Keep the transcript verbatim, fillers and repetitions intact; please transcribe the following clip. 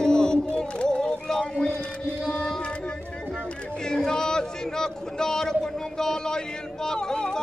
ꯄꯣꯡꯊꯣꯛ ꯂꯥꯡꯃꯤ ꯏꯅꯥ ꯆꯤꯡꯅ ꯈꯨꯟꯗꯥꯔꯛꯄ ꯅꯣꯡꯗꯥ ꯂꯥꯏꯔꯦꯜ ꯄꯥꯈꯪꯕ।